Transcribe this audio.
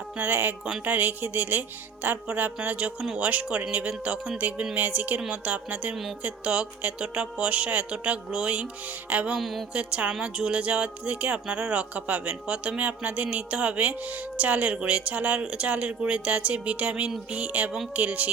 আপনারা 1 ঘন্টা রেখে দিলে তারপরে আপনারা যখন ওয়াশ করে নেবেন তখন দেখবেন ম্যাজিকের মতো আপনাদের মুখের ত্বক এতটা ফর্সা, এতটা গ্লোয়িং এবং মুখের চামড়া ঝুলে যাওয়া থেকে আপনারা রক্ষা পাবেন। প্রথমে আপনাদের নিতে হবে চালের গুঁড়ে। চালের গুঁড়িতে আছে ভিটামিন বি এবং ক্যালসিয়াম।